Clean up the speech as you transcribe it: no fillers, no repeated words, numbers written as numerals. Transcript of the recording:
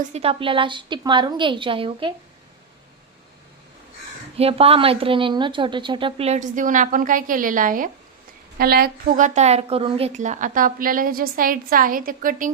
व्यवस्थित आपल्याला अशी टिप मारून घ्यायची आहे. ओके, हे पहा मैत्रिणींनो, छोट्या छोट्या प्लेट्स देऊन आपण काय केलेलं आहे, ह्याला एक फुगा तयार करून घेतला. आता आपल्याला हे जे साईडचं आहे ते कटिंग.